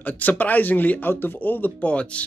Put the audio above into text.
Surprisingly, out of all the parts